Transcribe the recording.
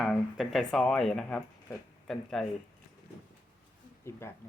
กรรไกรซอยนะครับกับกรรไกร อีกแบบ